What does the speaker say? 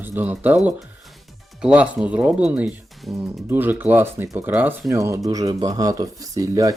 З Донателло. Класно зроблений, дуже класний покрас в нього, дуже багато всіляких.